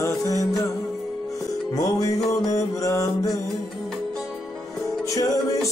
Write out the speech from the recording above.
გათენდა მოვიგონებ რამდენს ჩემი.